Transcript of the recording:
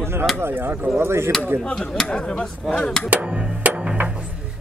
هذا يا هكا والله يجيب القلب.